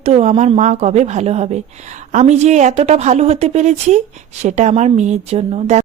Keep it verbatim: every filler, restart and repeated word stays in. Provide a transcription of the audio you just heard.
তো আমার মা কবে ভালো হবে। আমি যে এতটা ভালো হতে পেরেছি সেটা আমার মেয়ের জন্য। দেখ।